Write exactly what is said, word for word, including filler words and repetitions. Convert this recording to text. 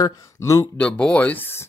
Luke DuBois.